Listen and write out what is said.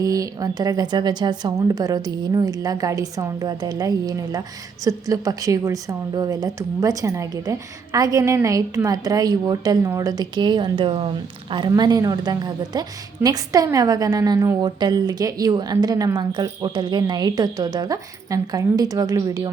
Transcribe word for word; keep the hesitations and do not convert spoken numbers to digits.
ಒಂಥರ ಗಜ ಗಜ ಸೌಂಡ್ ಬರೋದು ಏನೂ ಇಲ್ಲ, ಗಾಡಿ ಸೌಂಡು ಅದೆಲ್ಲ ಏನೂ ಇಲ್ಲ. ಸುತ್ತಲೂ ಪಕ್ಷಿಗಳ ಸೌಂಡು ಅವೆಲ್ಲ ತುಂಬ ಚೆನ್ನಾಗಿದೆ. ಹಾಗೆಯೇ ನೈಟ್ ಮಾತ್ರ ಈ ಹೋಟೆಲ್ ನೋಡೋದಕ್ಕೆ ಒಂದು ಅರಮನೆ ನೋಡ್ದಂಗೆ ಆಗುತ್ತೆ. ನೆಕ್ಸ್ಟ್ ಟೈಮ್ ಯಾವಾಗನ ನಾನು ಹೋಟೆಲ್ಗೆ ಇವು ಅಂದರೆ ನಮ್ಮ ಅಂಕಲ್ ಹೋಟೆಲ್ಗೆ ನೈಟ್ ಹೊತ್ತು ಹೋದಾಗ ನಾನು ಖಂಡಿತವಾಗ್ಲೂ ವಿಡಿಯೋ.